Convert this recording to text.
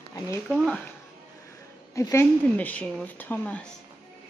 And you got a vending machine with Thomas.